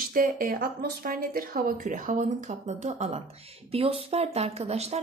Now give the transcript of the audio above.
İşte atmosfer nedir? Hava küre, havanın kapladığı alan. Biyosfer de arkadaşlar